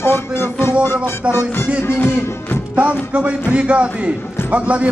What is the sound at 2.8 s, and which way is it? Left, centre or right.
Speech, right.